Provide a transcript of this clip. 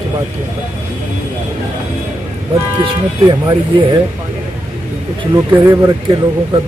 बात क्यों करते हैं? बदकिस्मती हमारी ये है कि कुछ लुटेरे वर्ग के लोगों का।